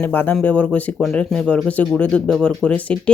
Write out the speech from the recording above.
বাদাম ব্যবহার করেছি, কন্ডেন্স মিল্ক ব্যবহার করেছি, গুঁড়ো দুধ ব্যবহার করেছি।